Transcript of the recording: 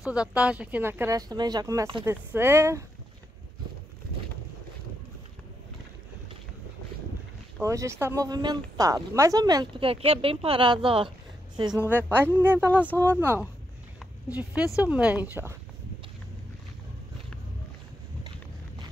Da tarde aqui na creche também já começa a descer. Hoje está movimentado, mais ou menos, porque aqui é bem parado, ó. Vocês não vê quase ninguém pelas ruas, não. Dificilmente, ó.